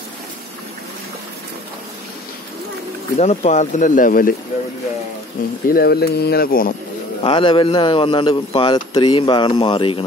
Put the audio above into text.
ഇതാണ് പാലത്തിന്റെ ലെവല്. ഈ ലെവലിൽ ഇങ്ങനെ പോണം. ആ ലെവലിന് വന്നാണ്ട് പാലത്രയും ഭാഗം മാറിയിരിക്കണം.